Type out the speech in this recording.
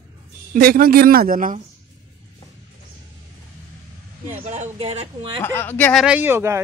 देखना गिर ना जाना। ये बड़ा गहरा कुआं है। गहरा ही होगा।